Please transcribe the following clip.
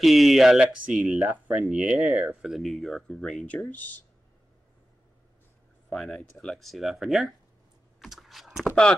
Alexis Lafreniere for the New York Rangers. Finite Alexis Lafreniere.